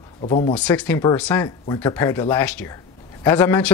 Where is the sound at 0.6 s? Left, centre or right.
Centre.